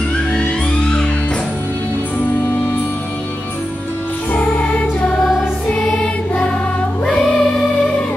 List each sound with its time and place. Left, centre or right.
0.3 s music: centre
7.2 s music: centre